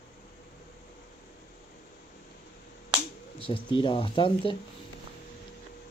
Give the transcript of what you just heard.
Se estira bastante.